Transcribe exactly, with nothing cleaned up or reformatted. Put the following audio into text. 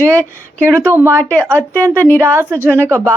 જે ખેડૂતો માટે અત્યંત નિરાશજનક.